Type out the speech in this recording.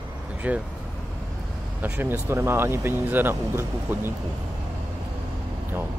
Takže naše město nemá ani peníze na údržbu chodníků. Jo.